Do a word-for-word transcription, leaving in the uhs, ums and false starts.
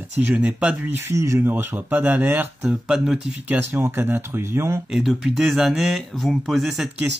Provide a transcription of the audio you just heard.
Si je n'ai pas de Wi-Fi, je ne reçois pas d'alerte, pas de notification en cas d'intrusion. Et depuis des années, vous me posez cette question.